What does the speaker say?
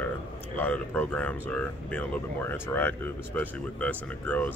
A lot of the programs are being a little bit more interactive, especially with us and the girls.